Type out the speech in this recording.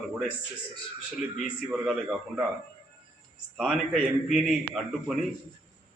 కూడా, especially BC వర్గాలే కాకుండా స్థానిక ఎంపీని అడ్డుకొని.